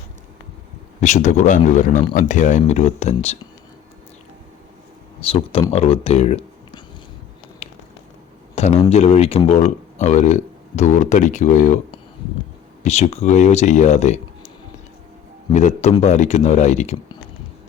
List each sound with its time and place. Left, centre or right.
1.0 s speech: left
5.2 s speech: left
7.6 s a sound: left
8.9 s speech: left
15.5 s speech: left